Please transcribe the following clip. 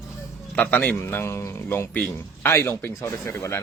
Tatanim ng longping. Ay, longping, sorry, sorry, wala.